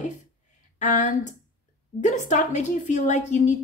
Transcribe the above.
And gonna start making you feel like you need